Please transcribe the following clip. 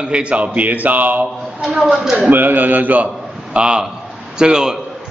可以找别招。没有，要做啊，这个。